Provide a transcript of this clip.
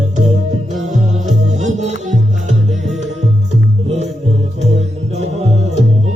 ধন্য বলি তারে, ধন্য ধন্য।